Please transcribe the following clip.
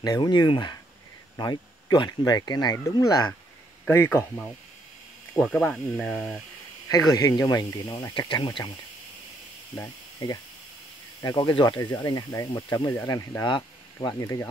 Nếu như mà nói chuẩn về cái này đúng là cây cỏ máu của các bạn hay gửi hình cho mình thì nó là chắc chắn 100%. Đấy, thấy chưa? Đây có cái ruột ở giữa đây nha, đấy, một chấm ở giữa đây này, đó, các bạn nhìn thấy rõ.